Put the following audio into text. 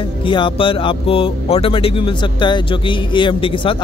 कि यहाँ पर आपको ऑटोमेटिक भी मिल सकता है जो कि AMT के साथ।